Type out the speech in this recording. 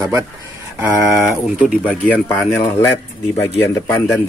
Sahabat, untuk di bagian panel LED di bagian depan dan